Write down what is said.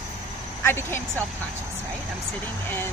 I became self-conscious, right? I'm sitting in